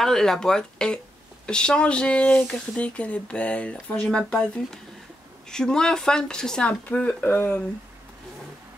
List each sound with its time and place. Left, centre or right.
0.0 s speech: centre
7.2 s speech: left